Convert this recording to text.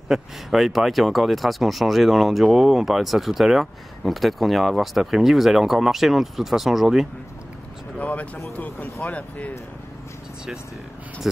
Ouais, il paraît qu'il y a encore des traces qui ont changé dans l'enduro, on parlait de ça tout à l'heure. Donc peut-être qu'on ira voir cet après-midi. Vous allez encore marcher, non, de toute façon aujourd'hui? On va mettre la moto au contrôle, après petite sieste. Et... C'est